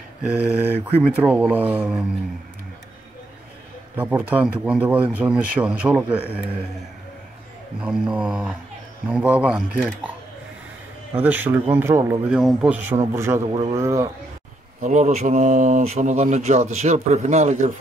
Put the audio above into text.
Qui mi trovo la portante quando vado in trasmissione, solo che non va avanti, ecco. Adesso li controllo, vediamo un po' se sono bruciate pure quelle là. Allora sono danneggiate sia il prefinale che il